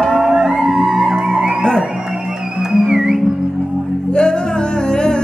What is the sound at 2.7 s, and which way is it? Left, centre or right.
Music, centre.